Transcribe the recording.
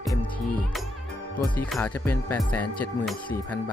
MT ตัวสีขาวจะเป็น 874,000 บาท